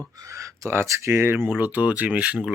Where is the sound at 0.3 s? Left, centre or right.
Right.